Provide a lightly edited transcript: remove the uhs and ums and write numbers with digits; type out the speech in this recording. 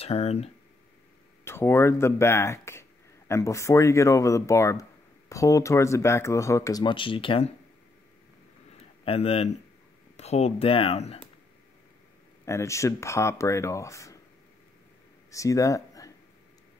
Turn toward the back, and before you get over the barb, pull towards the back of the hook as much as you can, and then pull down, and it should pop right off. See that?